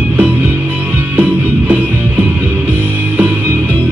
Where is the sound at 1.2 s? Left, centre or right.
Right.